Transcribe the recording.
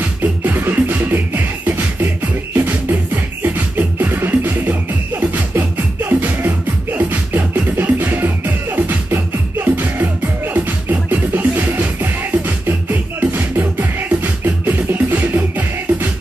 (no speech)